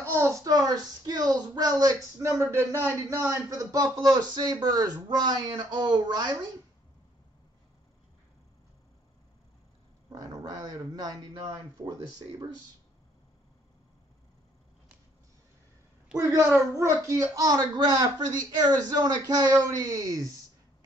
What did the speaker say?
All-Star Skills Relics, numbered to 99 for the Buffalo Sabres, Ryan O'Reilly. Ryan O'Reilly out of 99 for the Sabres. We've got a rookie autograph for the Arizona Coyotes,